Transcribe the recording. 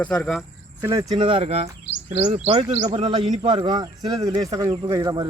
பெருசாக இருக்கும், சிலது சின்னதாக இருக்கும், சிலது வந்து பழுத்ததுக்கப்புறம் நல்லா இனிப்பாக இருக்கும், சிலதுக்கு லேசாக கொஞ்சம் உப்பு கறிக்கிற மாதிரி.